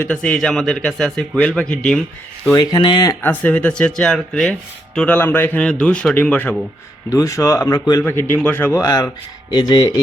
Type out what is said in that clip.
হইতাছে এই যে আমাদের কাছে আছে কোয়েল পাখির ডিম। তো এখানে আছে হইতাছে 4 ট্রে, টোটাল আমরা এখানে 200 ডিম বসাবো, 200 আমরা কোয়েল পাখির ডিম বসাবো। আর এই যে